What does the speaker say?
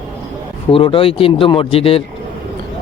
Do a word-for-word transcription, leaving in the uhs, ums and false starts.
পুরোটাই কিন্তু মসজিদের।